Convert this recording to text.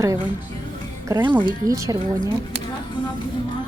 Гривень. Кремові і червоні.